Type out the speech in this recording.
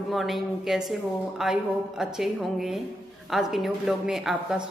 Morning, कैसे हो? I hope अच्छे ही होंगे। आज के न्यू ब्लॉग में आपका।